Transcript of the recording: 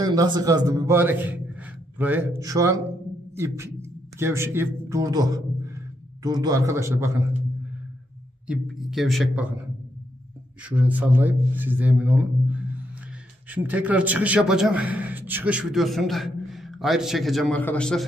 Nasıl kazdım mübarek burayı. Şu an ip durdu. Durdu arkadaşlar, bakın. İp gevşek bakın. Şuraya sallayıp siz de emin olun. Şimdi tekrar çıkış yapacağım. Çıkış videosunu da ayrı çekeceğim arkadaşlar.